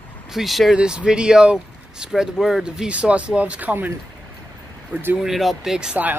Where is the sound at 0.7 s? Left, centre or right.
Centre.